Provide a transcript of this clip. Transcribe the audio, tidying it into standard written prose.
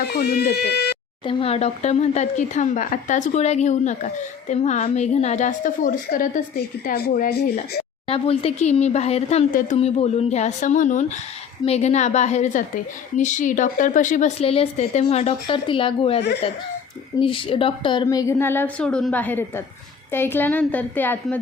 खोलून देते. तेव्हा डॉक्टर म्हणतात की थांबा, आत्ताच गोळ्या घेऊ नका. तेव्हा मेघना जास्त फोर्स करत असते की त्या गोळ्या घ्यायला. त्या बोलते की मी बाहेर थांबते, तुम्ही बोलून घ्या. असं म्हणून मेघना बाहेर जाते. निशी डॉक्टरपाशी बसलेली असते, तेव्हा डॉक्टर तिला गोळ्या देतात. डॉक्टर मेघनाला सोडून बाहेर येतात. ते ऐकल्यानंतर ते आतमध्ये.